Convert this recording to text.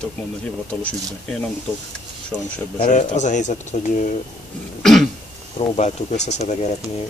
Tudok mondani hivatalos ügyben. Én nem tudok sajnos ebben Erre az a helyzet, hogy próbáltuk összeszedegetni.